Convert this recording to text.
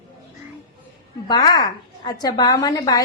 বা। আচ্ছা, বা মানে।